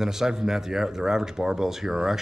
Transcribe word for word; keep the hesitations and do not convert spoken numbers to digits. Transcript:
Then aside from that, the, their average barbells here are actually